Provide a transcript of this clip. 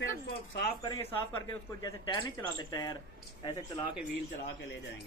फिर उसको साफ करेंगे, साफ करके उसको जैसे टायर नहीं चलाते, टायर ऐसे चला के व्हील चला के ले जाएंगे।